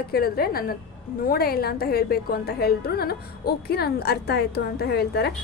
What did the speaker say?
ಕೇಳಿದ್ರೆ ನನ್ನ ನೋಡೇ ಇಲ್ಲ ಅಂತ ಹೇಳಬೇಕು ಅಂತ ಹೇಳಿದ್ರು. ನಾನು ಓಕೆ, ನಂಗೆ ಅರ್ಥ ಆಯಿತು ಅಂತ ಹೇಳ್ತಾರೆ.